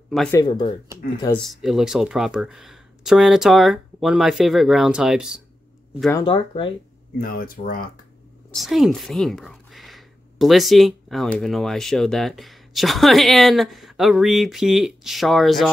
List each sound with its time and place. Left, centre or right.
0.1 s speech: centre
0.4 s speech: centre
1.5 s speech: centre
6.1 s speech: left
7.2 s speech: left
8.5 s speech: centre